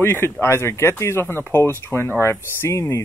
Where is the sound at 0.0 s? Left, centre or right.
Left.